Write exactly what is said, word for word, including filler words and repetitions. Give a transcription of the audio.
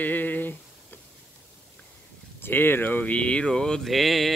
ઝેર વિરોધે.